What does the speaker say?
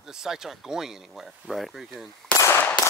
The sights aren't going anywhere. Right. Freaking.